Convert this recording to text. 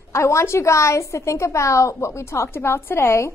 I want you guys to think about what we talked about today.